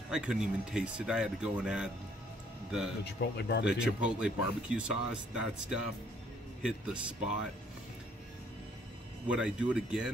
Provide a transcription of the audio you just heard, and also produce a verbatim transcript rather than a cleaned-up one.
I couldn't even taste it. I had to go and add the, The Chipotle barbecue. The Chipotle barbecue sauce. That stuff hit the spot. Would I do it again?